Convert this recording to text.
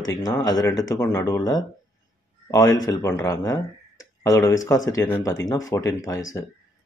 பார்த்திங்கன்னா அது ரெண்டுத்துக்கும் நடுவில் ஆயில் ஃபில் பண்ணுறாங்க. அதோட விஸ்காசிட்டி என்னென்னு பார்த்தீங்கன்னா 14 பாய்ஸு.